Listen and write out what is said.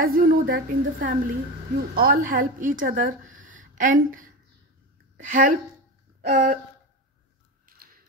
As you know that in the family you all help each other and help.